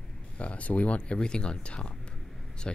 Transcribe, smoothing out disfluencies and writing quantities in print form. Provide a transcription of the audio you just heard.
So we want everything on top. So I